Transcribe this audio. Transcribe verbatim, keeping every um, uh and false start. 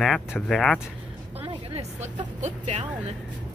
That to that. Oh my goodness, look, look down.